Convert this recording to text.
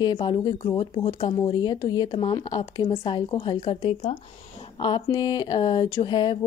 बालों की ग्रोथ बहुत कम हो रही है, तो ये तमाम आपके मसाइल को हल कर देगा। आपने जो है वो।